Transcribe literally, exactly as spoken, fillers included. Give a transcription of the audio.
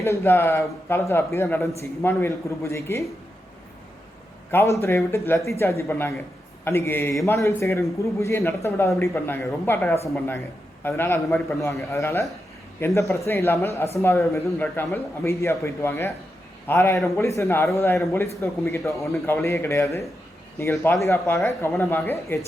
ஜெயலலிதா காலத்தில் அப்படி தான் நடந்துச்சு. இமானுவேல் குரு பூஜைக்கு காவல்துறையை விட்டு லத்தி சார்ஜ் பண்ணாங்க. அன்றைக்கி இமானுவேல் சேகரன் குரு பூஜையை நடத்த விடாதபடி பண்ணாங்க. ரொம்ப அட்டகாசம் பண்ணாங்க. அதனால் அந்த மாதிரி பண்ணுவாங்க. அதனால் எந்த பிரச்சனையும் இல்லாமல், அசம்பாவிதம் எதுவும் நடக்காமல் அமைதியாக போயிட்டு வாங்க. ஆறாயிரம் போலீஸ் என்ன, அறுபதாயிரம் போலீஸ் கூட குமிக்கட்டும், ஒன்றும் கவலையே கிடையாது. நீங்கள் பாதுகாப்பாக, கவனமாக எச்ச.